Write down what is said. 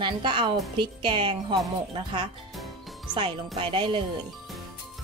นั้นก็เอาพริกแกงห่อหมกนะคะ ใส่ลงไปได้เลย